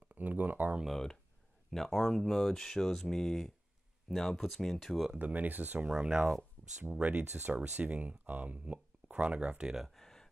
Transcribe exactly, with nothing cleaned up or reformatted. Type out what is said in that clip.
I'm gonna go into arm mode. Now armed mode shows me, now it puts me into a, the menu system where I'm now ready to start receiving um, chronograph data.